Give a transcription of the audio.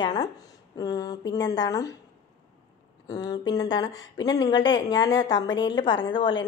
പിന്നെന്താണ്, പിന്നെ നിങ്ങളുടെ ഞാൻ തമ്പനയിൽ പറഞ്ഞതുപോലെ.